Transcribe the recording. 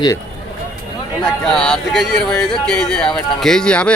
అర్ధ KG 25, KG 50. KG 50.